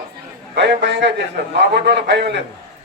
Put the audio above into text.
భయం భయంగా చేశారు. మా వాళ్ళ భయం లేదు.